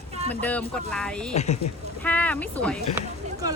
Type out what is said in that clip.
เหมือนเดิมกดไลค์ ถ้าไม่สวย